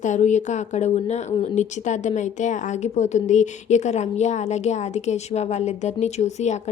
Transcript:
ఇక అక్కడ ఉన్న నిశ్చితార్థం అయితే ఆగిపోతుంది. ఇక రమ్య అలాగే ఆదికేశవ వాళ్ళిద్దరిని చూసి అక్కడ.